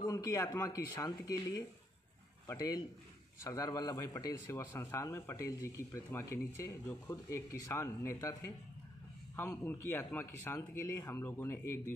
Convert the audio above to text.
उनकी आत्मा की शांति के लिए पटेल सरदार वल्लभ भाई पटेल सेवा संस्थान में पटेल जी की प्रतिमा के नीचे, जो खुद एक किसान नेता थे, हम उनकी आत्मा की शांति के लिए हम लोगों ने एक।